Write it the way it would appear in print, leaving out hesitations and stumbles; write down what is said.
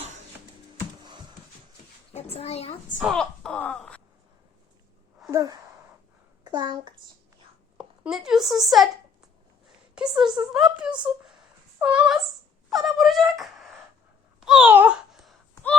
Yatağa yat. Dur. Kulağım kaşınıyor. Ne diyorsun sen? Pis hırsız, ne yapıyorsun? Olamaz. Bana vuracak. Oh!